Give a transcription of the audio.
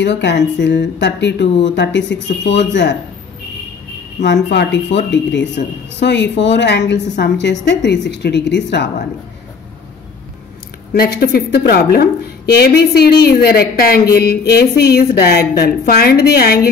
Cancel, 32, 36, 4 are 144 degrees. So ఈ four angles some చేస్తే 360 degrees రావాలి. Next fifth problem. ABCD is a rectangle, AC is diagonal. Find the angle.